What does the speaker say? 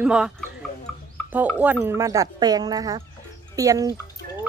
บ่ พ่ออ้วนมาดัดแปลงนะคะ เปลี่ยน